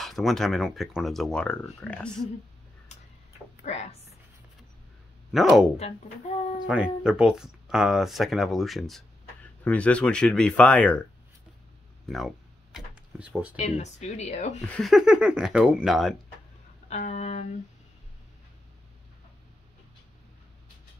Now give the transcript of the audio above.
The one time I don't pick one of the water or grass. Grass. No. Dun, dun, dun, It's funny. They're both second evolutions. That means this one should be fire. No. It's supposed to be. In the studio. I hope not.